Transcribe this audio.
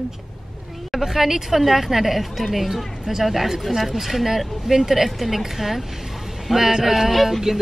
We gaan niet vandaag naar de Efteling. We zouden eigenlijk vandaag misschien naar Winter Efteling gaan. Maar